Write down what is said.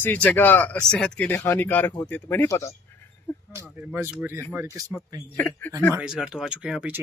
सी जगह सेहत के लिए हानिकारक होती है, तुम्हें नहीं पता? हाँ, ये मजबूरी हमारी किस्मत में ही है। इस घर तो आ चुके हैं अभी।